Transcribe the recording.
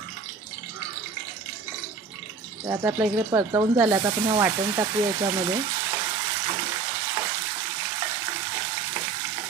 तर आता आपल्या इकडे परतवून झालं, आता आपण हा वाटण टाकू याच्यामध्ये.